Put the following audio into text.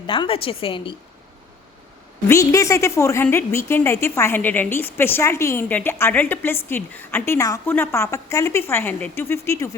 వచ్చేసేయండి. Week days అయితే 400, weekend అయితే 500 అండి. స్పెషాలిటీ ఏంటంటే adult plus kid, అంటే నాకు నా పాప కలిపి 500, 250 250.